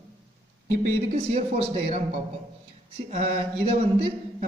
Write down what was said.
இப்போ இதுக்கு shear force diagram பார்ப்போம். இதை வந்து